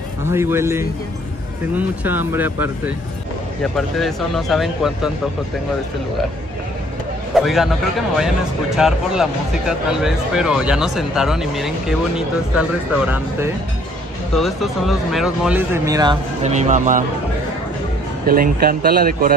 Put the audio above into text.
Ay, huele. Tengo mucha hambre aparte. Y aparte de eso, no saben cuánto antojo tengo de este lugar. Oigan, no creo que me vayan a escuchar por la música tal vez, pero ya nos sentaron y miren qué bonito está el restaurante. Todo esto son los meros moles de, mira, de mi mamá. Que le encanta la decoración.